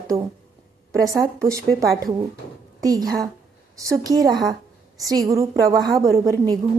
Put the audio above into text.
प्रसाद पुष्पे पाठवू, ती घ्या. सुखी रहा. श्री गुरु प्रवाहाबरोबर निघून.